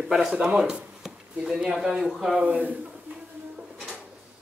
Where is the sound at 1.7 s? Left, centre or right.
Centre.